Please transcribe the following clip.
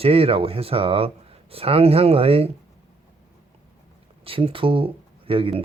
J라고 해서 상향의 침투력인데.